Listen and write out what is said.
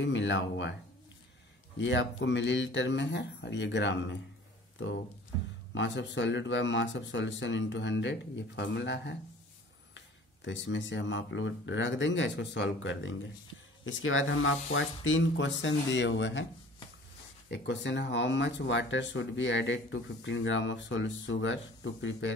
मिला हुआ है। ये आपको मिलीलीटर में है और ये ग्राम में। तो mass of solute by mass of solution into 100, ये फार्मूला है। तो इसमें से हम आप लोग रख देंगे, इसको सॉल्व कर देंगे। इसके बाद हम आपको आज 3 क्वेश्चन दिए हुए हैं। एक क्वेश्चन है how much water should be added to 15 gram of sugar to prepare।